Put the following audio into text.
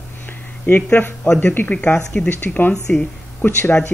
एक तरफ औद्योगिक विकास के दृष्टिकोण से कुछ राज्य।